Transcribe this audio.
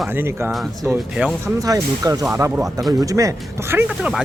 아니니까 그치. 또 대형 3사의 물가를 좀 알아보러 왔다. 그리고 요즘에 또 할인 같은 걸 많이.